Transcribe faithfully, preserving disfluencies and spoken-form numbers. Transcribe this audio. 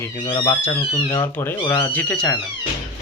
কিন্তু ওরা বাচ্চা নতুন দেওয়ার পরে ওরা যেতে চায় না।